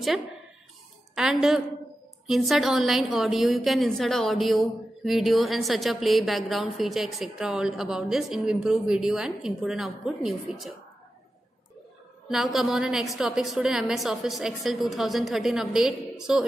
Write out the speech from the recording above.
And insert online audio, you can insert audio, video and such a play background feature, etc. All about this in improve video and input and output new feature. Now come on the next topic, student, MS Office Excel 2013 update. So